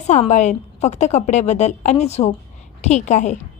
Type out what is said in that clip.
सांभाळेन. फक्त कपडे बदल आणि झोप. ठीक आहे.